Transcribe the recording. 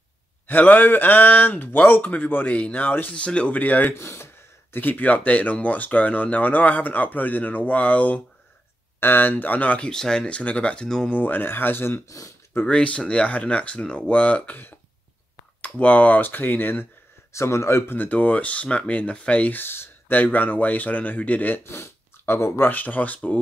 Hello and welcome everybody. Now this is a little video to keep you updated on what's going on. Now I know I haven't uploaded in a while, and I know I keep saying it's going to go back to normal and it hasn't, but recently I had an accident at work. While I was cleaning, someone opened the door, it smacked me in the face. They ran away, so I don't know who did it. I got rushed to hospital.